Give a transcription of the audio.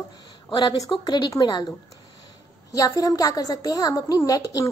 और आप इसको क्रेडिट में डाल दो। या फिर हम क्या कर सकते हैं, हम अपनी नेट